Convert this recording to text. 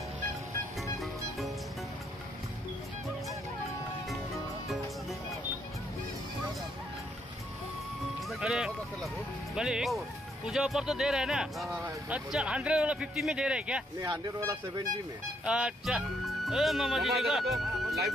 अरे मालिक, पूजा ऑफर तो दे रहे हैं ना? हाँ, हाँ, हाँ। अच्छा, 100 वाला 50 में दे रहे हैं क्या? नहीं, 100 वाला 70 में। अच्छा, ओ मामा जी, देखो।